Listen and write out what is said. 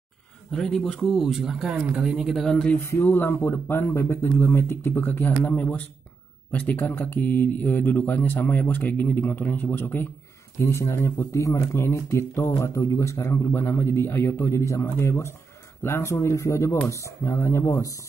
Ready bosku, silahkan. Kali ini kita akan review lampu depan bebek dan juga matic tipe kaki H6 ya bos. Pastikan kaki dudukannya sama ya bos, kayak gini di motornya sih bos, oke. Ini sinarnya putih, mereknya ini Tito atau juga sekarang berubah nama jadi Ayoto, jadi sama aja ya bos. Langsung di review aja bos, nyalanya bos.